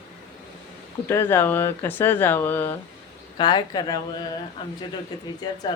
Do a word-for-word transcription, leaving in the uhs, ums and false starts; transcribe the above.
कुठं जावं, कसं जावं, काय करावं, आमच्या डोक्यात विचार चालू.